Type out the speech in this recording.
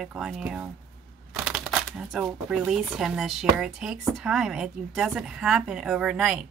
On you. I have to release him this year. It takes time. It doesn't happen overnight.